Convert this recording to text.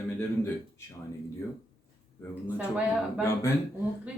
De şahane gidiyor. Ve bundan çok Sen bayağı memnunum. Ya ben Umutluyum.